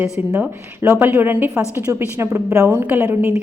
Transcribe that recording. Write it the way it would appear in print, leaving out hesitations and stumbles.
చేసిందో. లోపల చూడండి, ఫస్ట్ చూపించినప్పుడు బ్రౌన్ కలర్ ఉండింది.